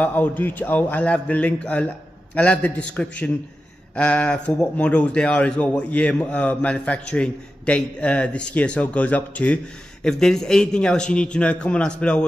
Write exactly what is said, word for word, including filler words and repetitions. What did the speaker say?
I'll do. I'll, I'll have the link. I'll, I'll have the description uh, for what models they are as well, what year uh, manufacturing date uh, the Skiasoul goes up to. If there is anything else you need to know, comment us below.